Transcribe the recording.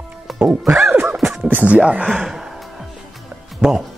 Oh, yeah. Bon.